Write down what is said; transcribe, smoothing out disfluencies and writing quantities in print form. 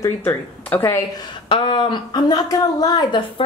3 3, okay? I'm not gonna lie, the